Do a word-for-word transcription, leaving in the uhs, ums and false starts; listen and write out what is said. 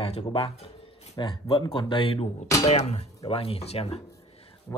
Cho các bác. Này, vẫn còn đầy đủ tem này, các bác nhìn xem này.